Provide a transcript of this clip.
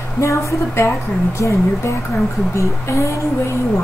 Now for the background, again, your background could be any way you want.